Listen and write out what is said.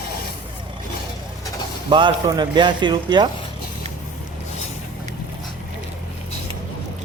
1282 રૂપિયા.